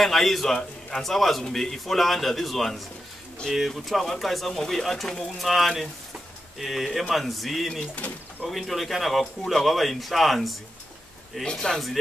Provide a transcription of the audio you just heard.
Ngayizwa, angisakwazi kumbe ifola under these ones. Kuthiwa kwaqalisa ngokuyi-atom okuncane emanzini, okuyinto lekhana kwakhula kwaba yinhlanzi. Inhlanzi.